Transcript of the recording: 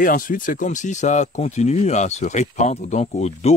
Et ensuite, c'est comme si ça continue à se répandre donc au dos.